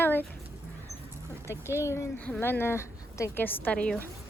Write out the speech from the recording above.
Такий він. У мене таке старьё.